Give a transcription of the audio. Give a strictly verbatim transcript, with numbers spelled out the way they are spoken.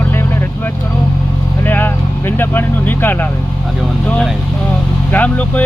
લેવલે રજૂઆત કરો અને આ ગંદા પાણીનો નિકાલ આવે. તો અ, ગામ લોકોએ.